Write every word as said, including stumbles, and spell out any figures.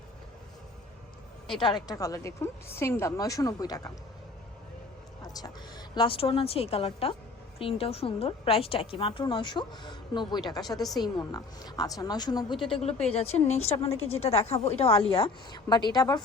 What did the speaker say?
এটা আরেকটা কালার দেখুন, সেম দাম নয়শো নব্বই টাকা। আচ্ছা, লাস্ট ওয়ান আছে এই কালারটা, প্রিন্টটাও সুন্দর, প্রাইসটা একই, মাত্র নয়শো নব্বই টাকা, সাথে সেম ওড়না। আচ্ছা, নয়শো নব্বইতে এগুলো পেয়ে যাচ্ছেন। নেক্সট আপনাদেরকে যেটা দেখাবো এটাও আলিয়া, বাট এটা আবার।